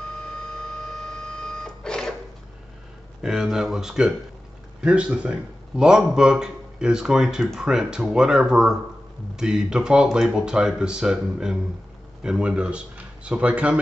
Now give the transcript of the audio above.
And that looks good. Here's the thing. Logbook is going to print to whatever the default label type is set in Windows. So if I come